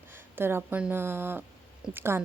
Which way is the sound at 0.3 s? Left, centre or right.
Right.